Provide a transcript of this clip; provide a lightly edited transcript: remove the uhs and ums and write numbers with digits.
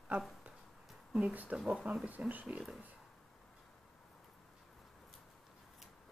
Ab nächster Woche ein bisschen schwierig.